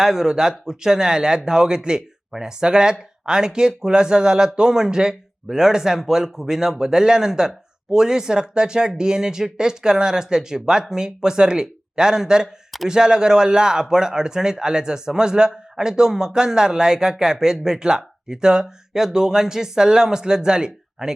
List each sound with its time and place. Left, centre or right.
0.0 s speech: centre